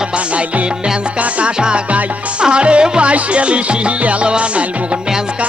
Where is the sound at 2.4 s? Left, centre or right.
Right.